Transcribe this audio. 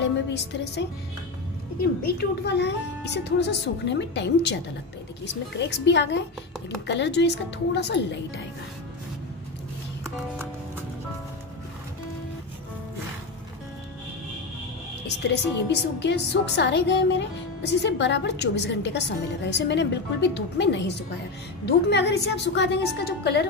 में भी इस तरह से, लेकिन बीट रूट वाला है इसे थोड़ा सा सूखने में टाइम ज़्यादा लगता है। देखिए इसमें क्रैक्स भी आ गए, लेकिन कलर जो है इसका थोड़ा सा लाइट आएगा। इस तरह से ये भी सूख गया, सूख सारे गए मेरे, बस इसे बराबर 24 घंटे का समय लगा। इसे मैंने बिल्कुल भी धूप में नहीं सुखाया। धूप में अगर इसे आप सुखा देंगे इसका जो कलर